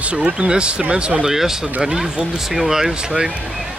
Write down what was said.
Ze open is, de mensen van de juist hebben daar niet gevonden, Single Riders Line.